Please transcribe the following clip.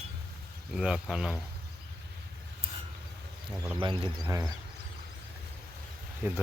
ખાનામાં આપણે બાંધી દીધી. હા, સીધો.